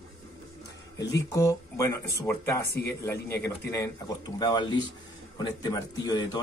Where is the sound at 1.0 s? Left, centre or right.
Centre.